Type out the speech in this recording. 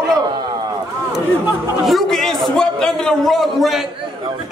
You getting swept under the rug, rat.